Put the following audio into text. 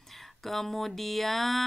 Kemudian